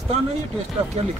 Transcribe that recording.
है ये test of क्या लिखा?